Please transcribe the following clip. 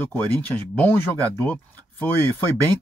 Do Corinthians, bom jogador, foi bem.